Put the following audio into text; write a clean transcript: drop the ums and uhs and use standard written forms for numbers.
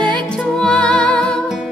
Avec toi.